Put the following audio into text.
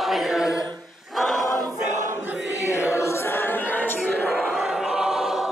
Come from the fields and enter our hall.